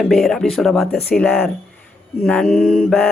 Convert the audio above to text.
பேர் அப்படின்னு சொல்கிற வார்த்தை சிலர், நண்பர்.